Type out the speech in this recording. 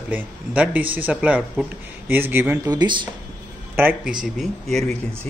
That DC supply output is given to this track PCB. Here we can see.